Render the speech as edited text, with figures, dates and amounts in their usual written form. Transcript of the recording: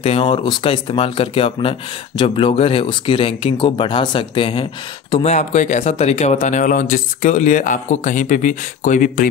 हैं और उसका इस्तेमाल करके अपना जो ब्लॉगर है उसकी रैंकिंग को बढ़ा सकते हैं। तो मैं आपको एक ऐसा तरीका बताने वाला हूं जिसके लिए आपको कहीं पे भी कोई भी।